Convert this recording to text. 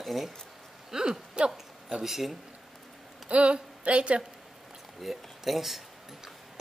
Ini No. Habisin. Later. Yeah. Thanks.